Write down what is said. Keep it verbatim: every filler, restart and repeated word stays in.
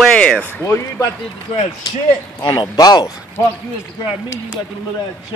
Ass. Boy, you ain't about to Instagram shit. On a boss. Fuck you Instagram me, you got them little ass.